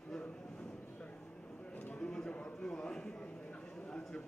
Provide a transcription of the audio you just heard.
మందులు మంచిగా వాడుతున్నావా? చెప్పు.